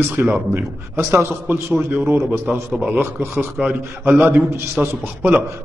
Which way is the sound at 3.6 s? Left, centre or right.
Right.